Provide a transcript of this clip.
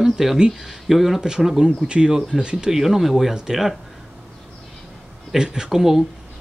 A mí, yo veo a una persona con un cuchillo en el cinto y yo no me voy a alterar. Es como.